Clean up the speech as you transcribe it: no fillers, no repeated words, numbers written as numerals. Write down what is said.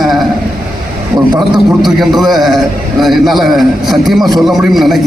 ஒரு படத்தை கொடுத்துருக்கின்றத என்னால் சத்தியமாக சொல்ல முடியும்னு நினைக்கிறேன்.